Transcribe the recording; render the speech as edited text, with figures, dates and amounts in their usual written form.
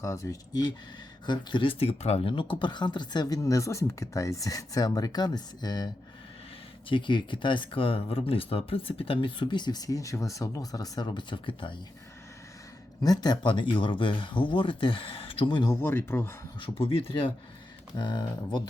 Показують. І характеристики правильні. Ну, Cooper Hunter — це він не зовсім китаєць, це американець, тільки китайське виробництво. А в принципі, там Mitsubishi, всі інші, вони все одно зараз все робиться в Китаї. Не те, пане Ігор, ви говорите, чому він говорить про що повітря, вода.